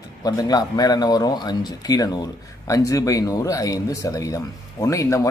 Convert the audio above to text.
வருதுங்களா? அப்போ மேலே என்ன வரும்? 5, கீழே 100, 5/100 5%. ஒன்று இந்த முறை.